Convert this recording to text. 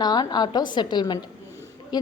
Non auto settlement.